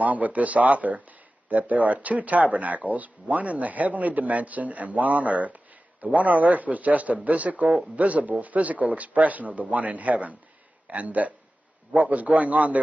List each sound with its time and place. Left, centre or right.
0.0 s speech: right